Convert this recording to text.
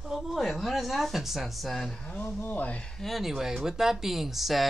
Oh boy, a lot has happened since then. Oh boy. Anyway, with that being said,